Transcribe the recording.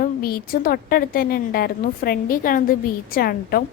ബീച്ചും തൊട്ടടുത്ത് തന്നെ ഉണ്ടായിരുന്നു. ഫ്രണ്ടിൽ കാണുന്നത് ബീച്ചാണ് കേട്ടോ.